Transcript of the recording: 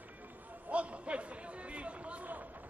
Odmah.